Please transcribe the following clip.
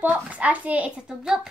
Box, I say it's a thumbs up.